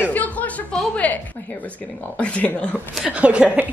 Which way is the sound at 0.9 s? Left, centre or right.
Left.